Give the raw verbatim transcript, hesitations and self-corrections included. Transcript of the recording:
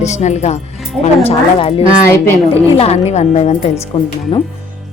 ట్రెడిషనల్గా మనం చాలా వాల్యూ అయిపోయింది. ఇలా అన్ని one by one తెలుసుకుంటున్నాను.